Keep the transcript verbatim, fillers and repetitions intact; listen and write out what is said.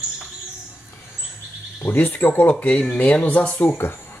Por isso que eu coloquei menos açúcar.